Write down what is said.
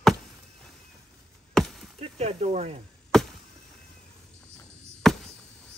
Kick that door in.